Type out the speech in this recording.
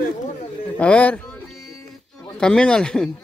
A ver, camínale.